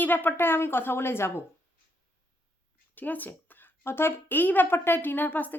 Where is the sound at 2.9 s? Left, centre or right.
Left.